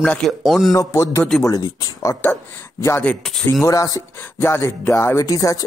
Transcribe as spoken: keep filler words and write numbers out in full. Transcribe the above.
আপনাকে অন্য পদ্ধতি বলে দিচ্ছি। অর্থাৎ যাদের সিংহ রাশি, যাদের ডায়াবেটিস আছে।